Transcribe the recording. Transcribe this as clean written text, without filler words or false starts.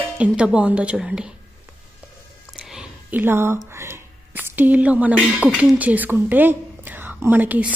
ఎంత బాగుందో చూడండి. ఇలా స్టీల్లో మనం కుకింగ్ చేసుకుంటే మనకి.